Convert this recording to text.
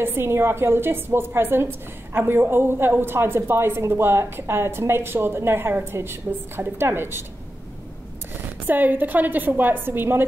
Senior archaeologist was present, and we were at all times advising the work to make sure that no heritage was kind of damaged. So the kind of different works that we monitored.